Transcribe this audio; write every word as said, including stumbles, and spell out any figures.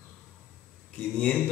quinientos.